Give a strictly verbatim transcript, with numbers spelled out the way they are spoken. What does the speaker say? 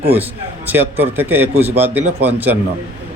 একুশ, ছিয়াত্তর থেকে একুশ বাদ দিলে পঞ্চান্ন।